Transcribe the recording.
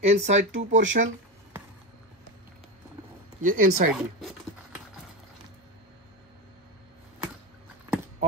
Inside to portion, ये inside जी।